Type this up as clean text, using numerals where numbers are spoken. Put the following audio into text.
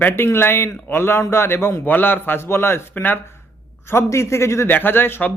Batting line, allrounder এবং বলার, fast bowler, spinner সব দিক থেকে যদি দেখা যায়, সব।